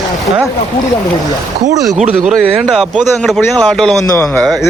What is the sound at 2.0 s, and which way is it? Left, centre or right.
Speech, right.